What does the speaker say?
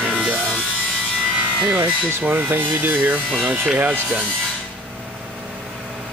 And anyway, it's just one of the things we do here. We're going to show you how it's done.